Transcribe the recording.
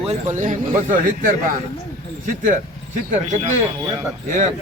270 પાના 70 70 કેટલી? એક.